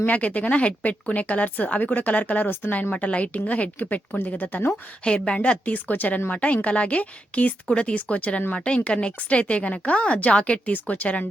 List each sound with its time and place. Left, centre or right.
0.0 s speech: left
5.0 s speech: centre